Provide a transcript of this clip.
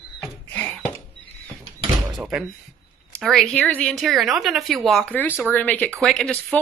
Okay, door's open. All right, here's the interior. I know I've done a few walkthroughs, so we're gonna make it quick and just full